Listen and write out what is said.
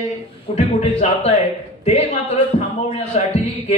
कुठे कुठे जात आहे ते मात्र थांबवण्यासाठी.